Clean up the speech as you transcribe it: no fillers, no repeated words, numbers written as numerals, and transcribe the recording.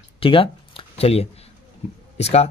ठीक है, चलिए इसका।